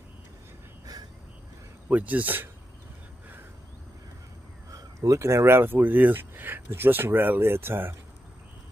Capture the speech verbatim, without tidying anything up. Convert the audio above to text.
With just looking at reality for what it is and addressing reality at times.